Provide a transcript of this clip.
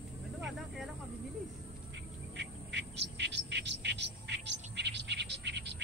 May dumadaan, kaya lang mabibilis.